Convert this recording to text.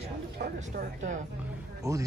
When did Target start? Oh, these.